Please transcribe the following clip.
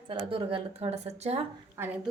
चला, दुर्गाला थोडासा चहा आणि.